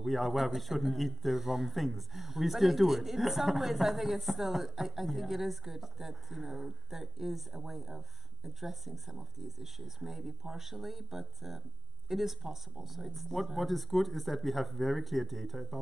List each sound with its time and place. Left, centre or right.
0.0 s a man's voice: centre